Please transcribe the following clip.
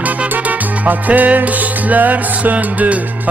Ateşler söndü.